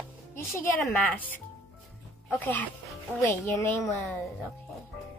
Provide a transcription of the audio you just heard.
You should get a mask. Okay, wait, your name was... Okay.